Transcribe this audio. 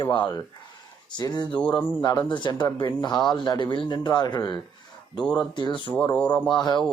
சிறிது தூரம் நடந்து சென்றபின் ஹால் நடுவில் நின்றார்கள். தூரத்தில் சுவரோரமாக.